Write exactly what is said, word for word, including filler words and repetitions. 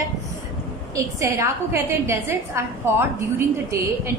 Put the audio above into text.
एक सहरा को कहते हैं। Deserts are hot during the day and